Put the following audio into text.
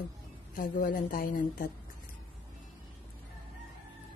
Gagawa lang tayo ng tatlo.